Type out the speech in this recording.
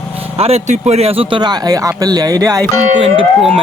আরে তুই পরে আছো তোর আপেল লিয়া, এটা iPhone 20 Pro।